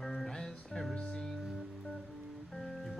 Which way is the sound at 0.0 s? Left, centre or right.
Centre.